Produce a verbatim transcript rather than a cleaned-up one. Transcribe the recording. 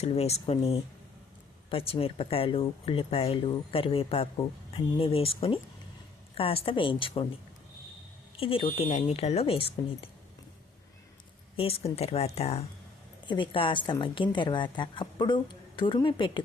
వేసుకొని పచ్చిమిరపకాయలు, ఉల్లిపాయలు, కరివేపాకు అన్నీ వేసుకొని కాస్త వేయించుకోండి. ఇది రొటీన్ అన్నిట్లలో వేసుకునేది. వేసుకున్న తర్వాత ఇవి కాస్త మగ్గిన తర్వాత అప్పుడు తురిమి పెట్టు.